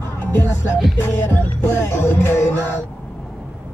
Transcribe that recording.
And then I slap her dead on the butt. Okay, now.